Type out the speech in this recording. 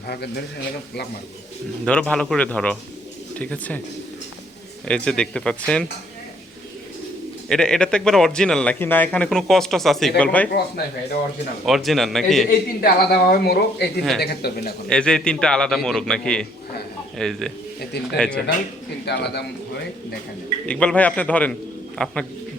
ধরো, ভালো করে ধরো, ঠিক আছে। এই যে দেখতে পাচ্ছেন, এটা তো একবার অরিজিনাল নাকি? না এখানে কোনো কস্ট আছে ইকবাল ভাই? ক্রস নাই ভাই, এটা অরিজিনাল। অরিজিনাল নাকি? এই তিনটা আলাদাভাবে মোরগ, এই তিনটা দেখাতে হবে না এখন। এই যে এই তিনটা আলাদা মোরগ নাকি? হ্যাঁ। এই যে এই তিনটা এই যে। তিনটা আলাদা হয়ে দেখা যায়। ইকবাল ভাই আপনি ধরেন, আপনার।